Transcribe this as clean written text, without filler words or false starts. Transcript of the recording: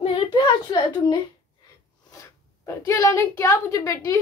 मेरे पे हाथ चलाया तुमने। पति अल्लाह ने क्या मुझे बेटी।